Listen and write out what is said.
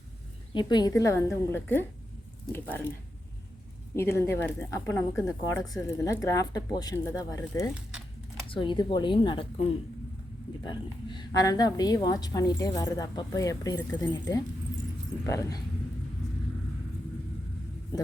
இப்போ இதில் வந்து உங்களுக்கு இங்கே பாருங்கள், இதுலேருந்தே வருது. அப்போ நமக்கு இந்த கோடக்ஸ் இதில் கிராஃப்ட் போர்ஷனில் தான் வருது. ஸோ இது போலேயும் நடக்கும். இங்கே பாருங்கள், அதனால தான் அப்படியே வாட்ச் பண்ணிகிட்டே வருது அப்பப்போ எப்படி இருக்குதுன்னுட்டு. இங்கே பாருங்கள். இந்த